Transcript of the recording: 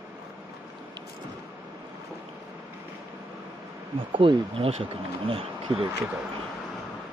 まあ、濃い紫のもね、綺麗けど。